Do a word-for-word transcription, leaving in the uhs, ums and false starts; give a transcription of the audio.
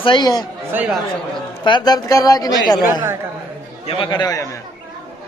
सही है, सही बात, सही बात। पैर दर्द कर रहा है कि नहीं कर रहा है? यहाँ खड़े हो।